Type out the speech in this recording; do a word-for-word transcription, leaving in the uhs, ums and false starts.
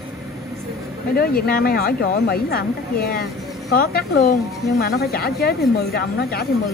Mấy đứa Việt Nam hay hỏi trời ơi, Mỹ là không cắt da. Có cắt luôn, nhưng mà nó phải trả chế thêm mười đồng, nó trả thêm mười.